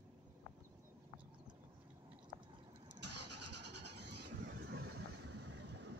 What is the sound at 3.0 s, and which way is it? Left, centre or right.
Vehicle, right.